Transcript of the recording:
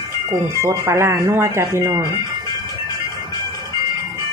กุ้งสดปลาร้านัวจ้ะพี่น้อง